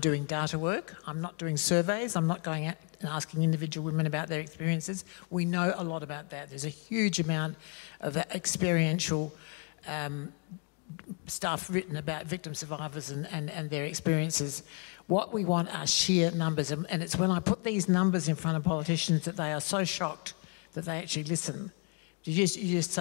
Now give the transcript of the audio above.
Doing data work. I'm not doing surveys. I'm not going out and asking individual women about their experiences. We know a lot about that. There's a huge amount of experiential stuff written about victim survivors and their experiences. What we want are sheer numbers, and it's when I put these numbers in front of politicians that they are so shocked that they actually listen. You just